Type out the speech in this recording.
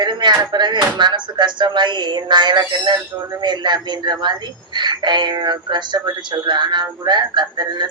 பெருமையான பிறகு மனசு கஷ்டமாயி நான் எனக்கு என்ன இருக்கு, ஒண்ணுமே இல்லை அப்படின்ற மாதிரி கஷ்டப்பட்டு சொல்றேன். ஆனாலும் கூட கர்த்தர் என்ன